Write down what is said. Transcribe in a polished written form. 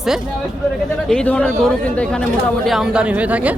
এই ধরনের গরু কিন্তু এখানে মোটামুটি আমদানি হয়ে থাকে।